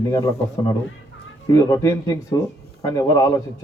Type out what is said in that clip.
ఎన్ని గంటలకు వస్తున్నాడు, ఇవి రొటీన్ థింగ్స్. కానీ ఎవరు ఆలోచించరు.